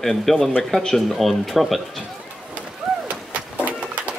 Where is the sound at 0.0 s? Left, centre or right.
Centre.